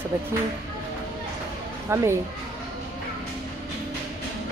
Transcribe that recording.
Essa daqui. Amei.